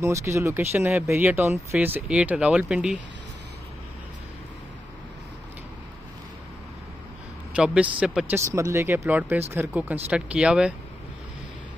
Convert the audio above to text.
इसकी जो लोकेशन है बहरिया टाउन फेज़ 8 रावलपिंडी। 24 से 25 मरले के प्लॉट पे इस घर को कंस्ट्रक्ट किया हुआ है।